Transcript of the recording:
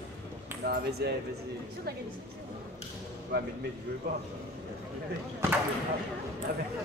Non, vas-y, vas-y. Ouais, mais le mec, il veut pas.